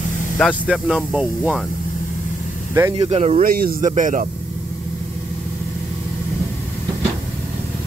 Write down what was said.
That's step number one. Then you're going to raise the bed up.